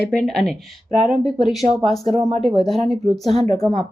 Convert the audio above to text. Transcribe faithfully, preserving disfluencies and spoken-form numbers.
Stipend અને પ્રારંભિક પરીક્ષાઓ પાસ કરવા માટે વધારાની પ્રોત્સાહન રકમ.